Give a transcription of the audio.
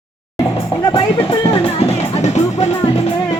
எங்க பைபிள் சொல்லும் நாளு அது சூப்பர் நாளுங்க.